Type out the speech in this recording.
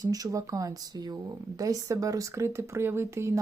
Іншу вакансію, десь себе розкрити, проявити.